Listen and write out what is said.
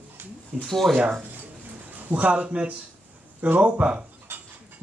In het voorjaar. Hoe gaat het met Europa?